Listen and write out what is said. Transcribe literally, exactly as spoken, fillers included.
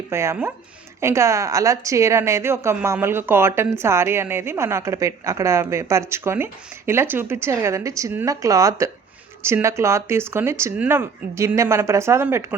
వెళ్ళిపోయాము. ఇంకా అలా చీర అనేది ఒక మామూలుగా కాటన్ శారీ అనేది మనం అక్కడ పెట్ అక్కడ పరుచుకొని ఇలా చూపించారు కదండి. చిన్న క్లాత్ చిన్న క్లాత్ తీసుకొని చిన్న గిన్నె మన ప్రసాదం పెట్టుకుంటాం.